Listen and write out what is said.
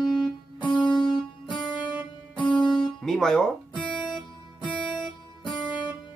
Mi maior.